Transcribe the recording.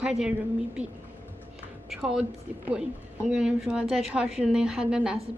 块钱人民币，超级贵。我跟你们说，在超市那哈根达斯。